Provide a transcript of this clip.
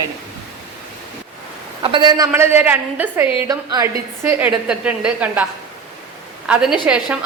അപ്പൊ നമ്മളിത് രണ്ട് സൈഡും അടിച്ച് എടുത്തിട്ടുണ്ട് കണ്ട. അതിനുശേഷം.